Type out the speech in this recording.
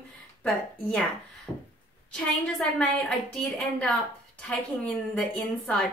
But yeah, changes I've made, I did end up taking in the inside.